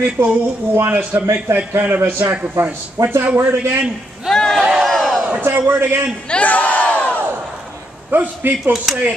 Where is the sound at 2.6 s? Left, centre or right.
Right.